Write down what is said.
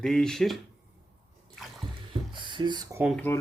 Değişir. Siz kontrol.